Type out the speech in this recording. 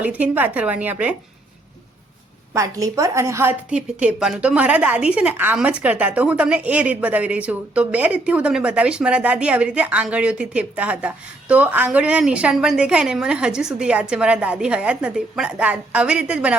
Polythene પાથરવાની આપણે પાટલી પર અને હાથથી થેપવાનું. તો મારા દાદી છે ને આમ જ કરતા, તો હું તમને એ રીત બતાવી રહી છું. તો બે રીતથી હું તમને બતાવીશ. મારા દાદી આવી રીતે આંગળીઓથી થેપતા હતા, તો આંગળીઓના નિશાન પણ દેખાય ને, મને હજુ સુધી યાદ છે. મારા દાદી હયાત નથી, પણ આવી રીતે જ બનાવ.